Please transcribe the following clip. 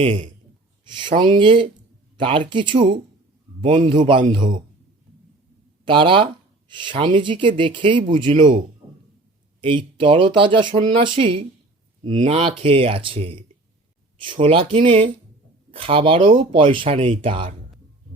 সঙ্গে তার কিছু বন্ধু বান্ধব। তারা স্বামীজিকে দেখেই বুঝল, এই তরতাজা সন্ন্যাসী না খেয়ে আছে, ছোলা কিনে খাবারও পয়সা নেই তার।